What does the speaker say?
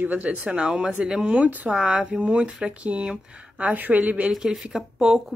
Diva tradicional, mas ele é muito suave, muito fraquinho. Acho ele que ele fica pouco.